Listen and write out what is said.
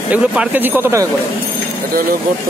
এগুলো পার কেজি কত টাকা করে? এটা হলো।